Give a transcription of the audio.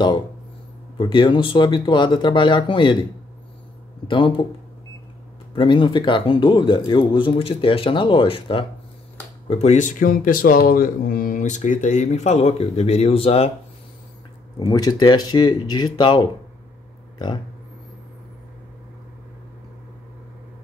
Porque eu não sou habituado a trabalhar com ele. Então, para mim não ficar com dúvida, eu uso o multiteste analógico, tá? Foi por isso que um pessoal, um inscrito aí me falou que eu deveria usar o multiteste digital, tá?